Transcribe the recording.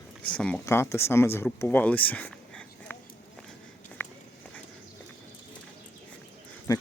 Самокати саме згрупувалися.